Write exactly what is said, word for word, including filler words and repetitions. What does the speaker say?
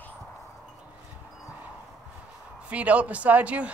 Feet out beside you.